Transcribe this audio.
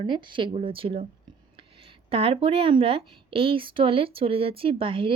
সেগুলো ছিল। তারপরে আমরা এই স্টলে চলে যাচ্ছি বাইরে।